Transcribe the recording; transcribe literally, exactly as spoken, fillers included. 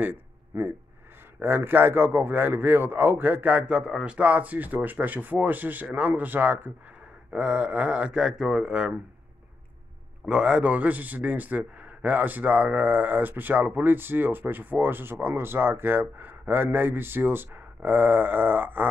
Niet. Niet. En kijk ook over de hele wereld ook. Hè. Kijk dat arrestaties door Special Forces en andere zaken. Uh, uh, kijk door, um, door, uh, door Russische diensten. Hè, als je daar uh, speciale politie of Special Forces of andere zaken hebt. Uh, Navy SEALs. Uh, uh,